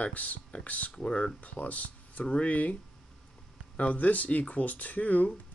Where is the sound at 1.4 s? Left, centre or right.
Left.